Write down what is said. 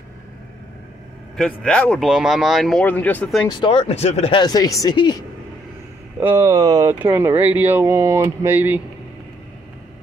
Because that would blow my mind more than just the thing starting, as if it has AC. Turn the radio on, maybe.